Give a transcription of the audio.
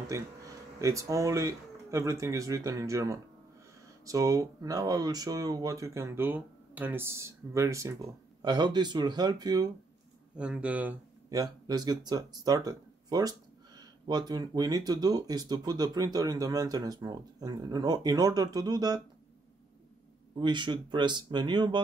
Something. It's only everything is written in German. So now I will show you what you can do, and it's very simple. I hope this will help you, and yeah, let's get started. First, what we need to do is to put the printer in the maintenance mode, and in order to do that, we should press menu